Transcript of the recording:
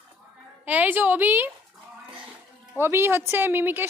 এই যে অভি, অভি হচ্ছে মিমিকে।